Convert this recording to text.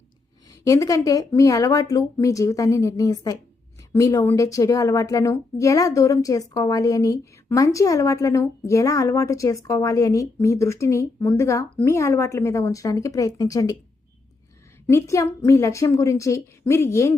ఎందుకంటే మీ అలవాట్లు మీ జీవితాన్ని నిర్ణయిస్తాయి. మీలో ఉండే చెడు అలవాట్లను ఎలా దూరం చేసుకోవాలి అని, మంచి అలవాట్లను ఎలా అలవాటు చేసుకోవాలి అని మీ దృష్టిని ముందుగా మీ అలవాట్ల మీద ఉంచడానికి ప్రయత్నించండి. నిత్యం మీ లక్ష్యం గురించి మీరు ఏం